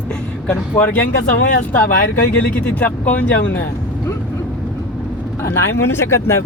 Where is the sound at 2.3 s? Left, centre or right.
Centre.